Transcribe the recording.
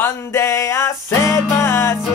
One day I said my eyes.